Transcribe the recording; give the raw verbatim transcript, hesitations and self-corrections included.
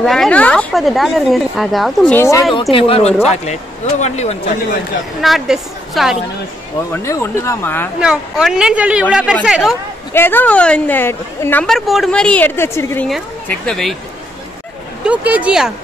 விலை நாற்பது டாலருங்க, அதாவது மூவாயிரத்தி முந்நூறு ரூபா. Chocolate. Oh, only one chocolate. Not this, sorry. ஒண்ணே ஒண்ணுதாம்மா. நோ, ஒன்னுன்னு சொல்லி இவ்வளவு பெருசா ஏதோ ஏதோ இந்த நம்பர் போர்டு மாதிரி எடுத்து வச்சிருக்கீங்க. Check the weight. Two கேஜியா?